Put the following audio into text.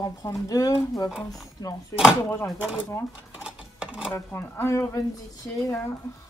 On va en prendre deux. On va prendre... Non, celui-ci, moi, j'en ai pas besoin. On va prendre un Urban Decay là.